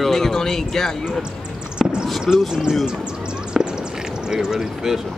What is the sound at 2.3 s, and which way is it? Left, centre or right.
Speech, centre.